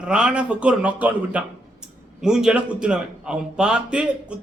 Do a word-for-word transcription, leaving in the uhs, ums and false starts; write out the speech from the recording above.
ராணஃபுக்கு ஒரு நொக்கவுண்ட் விட்டான். மூஞ்செல்லாம் குத்துனவன் அவன் பார்த்து.